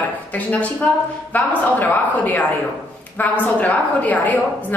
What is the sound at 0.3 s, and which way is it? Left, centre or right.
A woman's voice, centre.